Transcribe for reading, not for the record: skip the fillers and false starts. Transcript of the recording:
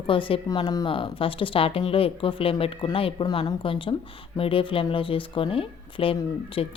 కొద్దిసేపు మనం ఫస్ట్ స్టార్టింగ్లో ఎక్కువ ఫ్లేమ్ పెట్టుకున్నా ఇప్పుడు మనం కొంచెం మీడియం ఫ్లేమ్లో చేసుకొని ఫ్లేమ్ చెక్.